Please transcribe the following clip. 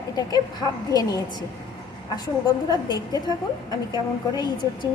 এটাকে ভাপ দিয়ে নিয়েছি। আসুন বন্ধুরা, দেখতে থাকুন আমি কেমন করে ইঁচড় চিংড়ি।